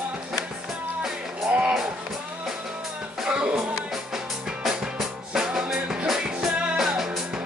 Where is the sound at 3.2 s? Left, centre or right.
Centre.